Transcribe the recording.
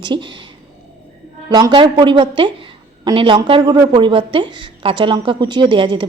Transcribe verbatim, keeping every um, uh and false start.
লঙ্কার পরিবর্তে, মানে লঙ্কার গুঁড়োর পরিবর্তে কাঁচা লঙ্কা কুচিও দেওয়া যেতে।